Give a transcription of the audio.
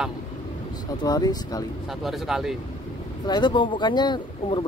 Satu hari sekali. Satu hari sekali. Setelah itu pemupukannya umur